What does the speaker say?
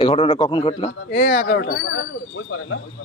এই ঘটনাটা কখন ঘটলো? এই 11টা।